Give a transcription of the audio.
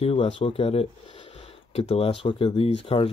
Last look at it. Get the last look of these cars.